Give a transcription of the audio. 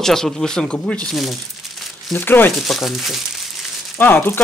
Сейчас вот вы сценку будете снимать? Не открывайте пока ничего. А, тут.